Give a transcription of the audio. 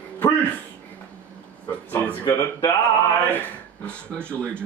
Peace! He's gonna die! A special agent.